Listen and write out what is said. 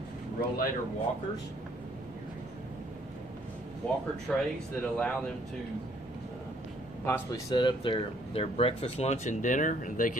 Rollator walkers, walker trays that allow them to possibly set up their breakfast, lunch, and dinner, and they